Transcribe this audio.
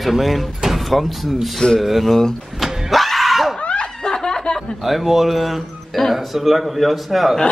Som en fremtids noget. Hej Morten. Ja, så vlogger vi også her.